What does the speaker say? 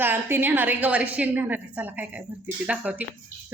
ती नेणार आहे गवारी शेंग नेणार आहे. चला, काय काय भरते ती दाखवते.